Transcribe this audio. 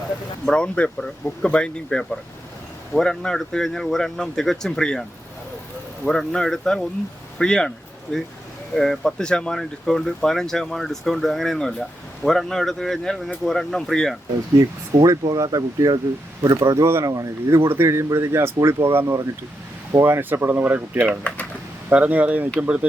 Brown paper, book binding paper ഒരെണ്ണം എടുത്തു കഴിഞ്ഞാൽ ഒരെണ്ണം തികച്ചും ഫ്രീ ആണ്. ഒരെണ്ണം എടുത്താൽ ഒന്ന് ഫ്രീ ആണ്. ഇത് 10% ഡിസ്കൗണ്ട്, 15% ഡിസ്കൗണ്ട് അങ്ങനെയൊന്നുമില്ല. ഒരെണ്ണം എടുത്തു കഴിഞ്ഞാൽ നിങ്ങൾക്ക് ഒരെണ്ണം ഫ്രീ ആണ്. ഈ സ്കൂളിൽ പോകാത്ത കുട്ടികൾക്ക് ഒരു പ്രചോദനമാണ് ഇത്. ഇത് കൊടുത്തു കഴിയുമ്പോഴത്തേക്ക് ആ സ്കൂളിൽ പോകാമെന്ന് പറഞ്ഞിട്ട് പോകാൻ ഇഷ്ടപ്പെടുന്ന കുറേ കുട്ടികളുണ്ട്. കരഞ്ഞു കരഞ്ഞ് നിൽക്കുമ്പോഴത്തേക്ക്.